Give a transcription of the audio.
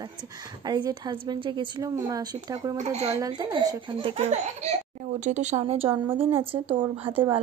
লাগছে। আর এই যে হাজব্যান্ড যে গেছিলো শিব ঠাকুরের মধ্যে জল ঢালতে না, সেখান থেকে ওর যেহেতু সামনে জন্মদিন আছে, তো ওর হাতে।